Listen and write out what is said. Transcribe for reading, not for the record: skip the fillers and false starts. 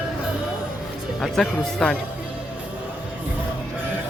А це хрусталь.